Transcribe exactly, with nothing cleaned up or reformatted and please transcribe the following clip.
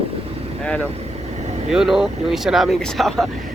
Ayan o. Yun o, yung isa namin kasama.